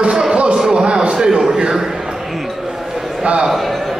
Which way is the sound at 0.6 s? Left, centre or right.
Right.